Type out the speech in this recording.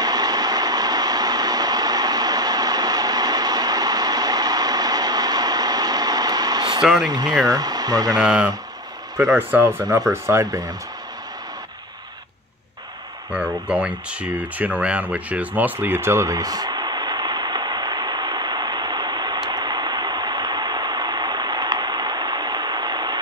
Starting here, we're gonna put ourselves in upper sideband, where we're going to tune around, which is mostly utilities.